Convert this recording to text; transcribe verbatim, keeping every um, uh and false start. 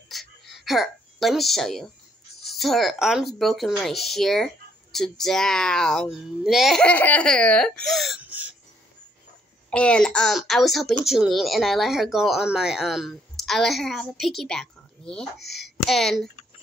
Her, let me show you. So her arm's broken right here to down there. And um, I was helping Julene, and I let her go on my, um, I let her have a piggyback on me. And